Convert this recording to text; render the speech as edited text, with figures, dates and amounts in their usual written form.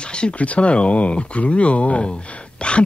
사실 그렇잖아요. 그럼요. 반.